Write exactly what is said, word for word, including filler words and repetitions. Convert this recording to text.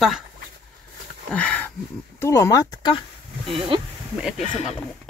Tulomatka. Mm. Mä etin samalla mun.